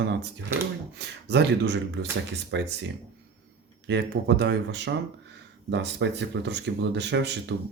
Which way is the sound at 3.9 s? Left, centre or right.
Right.